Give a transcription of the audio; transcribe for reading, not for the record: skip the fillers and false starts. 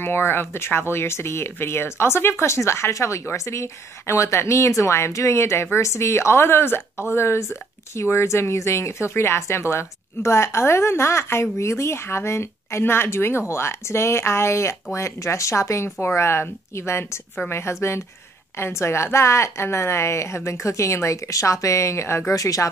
More of the Travel Your City videos. Also, if you have questions about how to travel your city and what that means and why I'm doing it, diversity, all of those keywords I'm using, feel free to ask down below. But other than that, I really haven't, I'm not doing a whole lot. Today I went dress shopping for an event for my husband, and so I got that, and then I have been cooking and like shopping, grocery shopping.